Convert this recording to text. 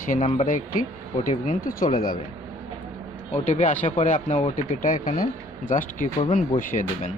সেই নাম্বারে একটি ওটিপি কিন্তু চলে যাবে। ওটিপি আসার পরে আপনার ওটিপিটা এখানে জাস্ট কী করবেন, বসিয়ে দেবেন।